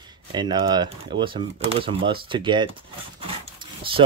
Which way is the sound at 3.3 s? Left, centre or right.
Centre.